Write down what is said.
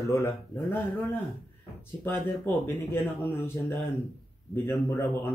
Lola, "Lola, Lola, si Father po, binigyan ako ng 100. Bigyan mo raw ako."